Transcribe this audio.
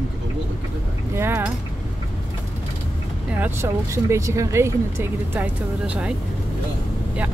Donkere wolken erbij. Ja. Ja, het zou ook zo'n beetje gaan regenen tegen de tijd dat we er zijn. Ja. Ja.